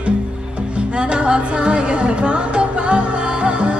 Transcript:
And I'll tie you from the world.